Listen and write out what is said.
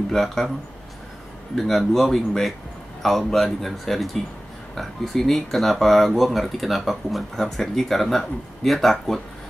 Belakang dengan dua wingback, Alba dengan Sergi. Nah, di sini kenapa gue ngerti kenapa Koeman pasang Sergi, karena dia takut.